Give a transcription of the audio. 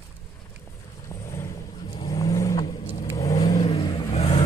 (no speech)